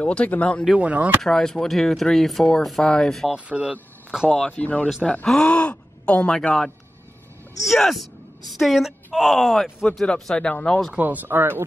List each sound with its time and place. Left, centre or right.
0.0 s speech: centre
0.7 s speech: centre
1.2 s speech: centre
3.3 s speech: centre
4.5 s speech: centre
11.0 s speech: right